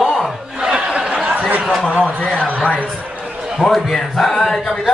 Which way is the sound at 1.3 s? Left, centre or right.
Right.